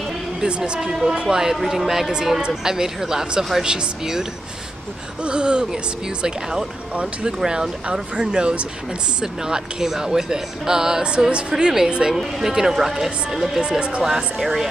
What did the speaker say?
Business people, quiet, reading magazines, and I made her laugh so hard she spewed. It spews like out onto the ground, out of her nose, and snot came out with it. So it was pretty amazing, making a ruckus in the business class area.